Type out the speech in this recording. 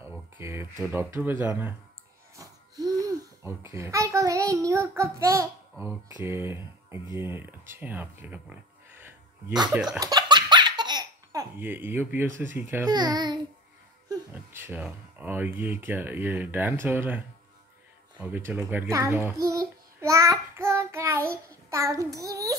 Okay, तो doctor पे जाना है। ओके। मेरे न्यू कपड़े। ओके, ये अच्छे हैं आपके कपड़े। ये क्या, ये EOPO से सीखा है आपने? अच्छा, और ये क्या, ये डांस हो रहा है? ओके, चलो करके दिखाओ। रात को।